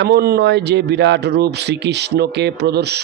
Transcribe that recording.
এমন নয় যে বিরাট রূপ শ্রীকৃষ্ণকে প্রদর্শন।